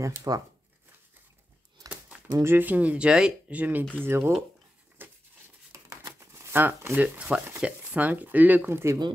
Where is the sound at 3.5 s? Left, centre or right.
Right.